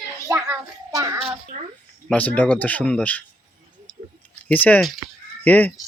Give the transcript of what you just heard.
বাছুরটা কত সুন্দর। কিসে কে?